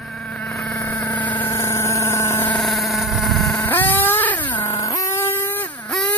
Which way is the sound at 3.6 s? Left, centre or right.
Left.